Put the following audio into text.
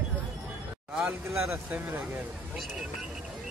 लाल किला रास्ते में रह गया।